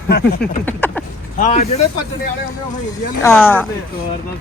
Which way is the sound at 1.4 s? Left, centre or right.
Left.